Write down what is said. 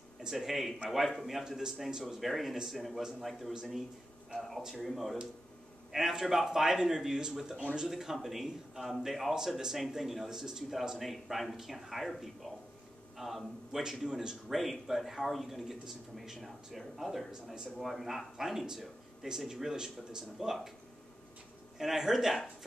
And said, hey, my wife put me up to this thing, so it was very innocent. It wasn't like there was any ulterior motive. And after about 5 interviews with the owners of the company, they all said the same thing. You know, this is 2008. Brian, we can't hire people. What you're doing is great, but how are you going to get this information out to others? And I said, well, I'm not planning to. They said, you really should put this in a book. And I heard that.